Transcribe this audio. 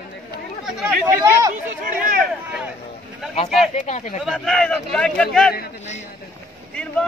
आप आते कहाँ से?